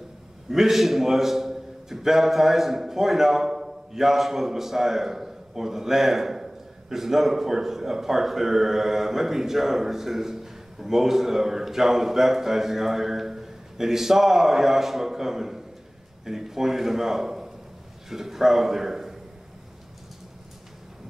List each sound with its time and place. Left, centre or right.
0.5 s a man's voice: centre